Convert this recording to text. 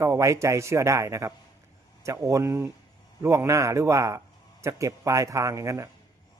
ก็ไว้ใจเชื่อได้นะครับ จะโอนล่วงหน้าหรือว่าจะเก็บปลายทางอย่างนั้นนะ